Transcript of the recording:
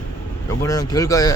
이번에는 결과에.